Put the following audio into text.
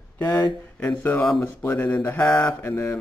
Okay, and so I'm going to split it into half, and then